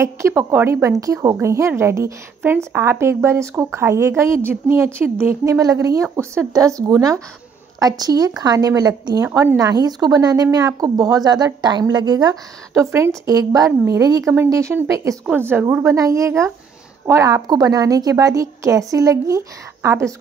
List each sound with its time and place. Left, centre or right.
0.0 s a woman's voice: right
5.4 s a woman's voice: right
12.7 s a woman's voice: right
13.3 s a woman's voice: right
14.5 s a woman's voice: right
15.3 s speech: right
15.8 s a woman's voice: right
17.5 s a woman's voice: right